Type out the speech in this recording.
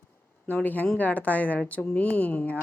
ನೋಡಿ ಹೆಂಗೆ ಆಡ್ತಾ ಇದ್ದಾಳೆ ಚುಮ್ಮಿ.